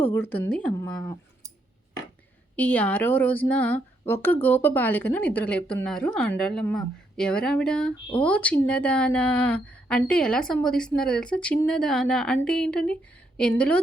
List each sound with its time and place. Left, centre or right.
0.0 s a woman's voice: centre
0.9 s a woman's voice: centre
2.6 s a woman's voice: centre